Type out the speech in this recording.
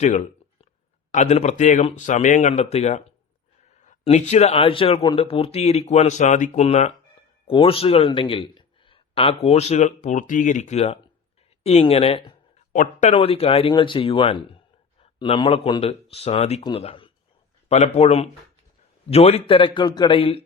അതിന് പ്രത്യേകം സമയം കണ്ടെത്തുക. നിശ്ചിത ആഴ്ചകൾ കൊണ്ട് പൂർത്തീകരിക്കുവാൻ സാധിക്കുന്ന കോഴ്സുകളുണ്ടെങ്കിൽ ആ കോഴ്സുകൾ പൂർത്തീകരിക്കുക. ഇങ്ങനെ ഒട്ടനവധി കാര്യങ്ങൾ ചെയ്യുവാൻ നമ്മളെ കൊണ്ട് സാധിക്കുന്നതാണ്. പലപ്പോഴും ജോലി തിരക്കുകൾക്കിടയിൽ.